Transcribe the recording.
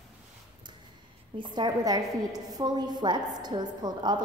We start with our feet fully flexed, toes pulled all the